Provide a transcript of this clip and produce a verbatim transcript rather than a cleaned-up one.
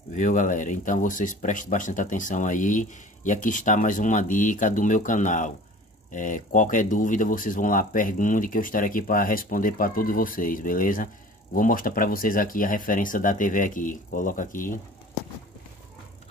Viu, galera? Então vocês prestem bastante atenção aí. E aqui está mais uma dica do meu canal. É, qualquer dúvida vocês vão lá, perguntem que eu estarei aqui para responder para todos vocês, beleza? Vou mostrar para vocês aqui a referência da T V aqui. Coloca aqui.